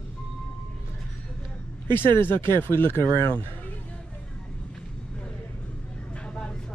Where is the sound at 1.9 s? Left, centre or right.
Left.